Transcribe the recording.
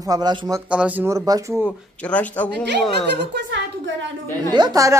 ብላችሁ መቀበል ሲኖርባችሁ ጭራሽ ጠጉሩም ምግብ እኮ ሰዓቱ ገና ነው። እንዴ ታዲያ።